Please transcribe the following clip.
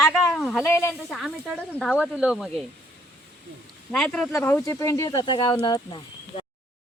जागा हलयल्यान तसे आम्ही तडसून धावत इलो मगे. नाहीतर तुला भाऊची पेंडी होत आता गाव नत ना.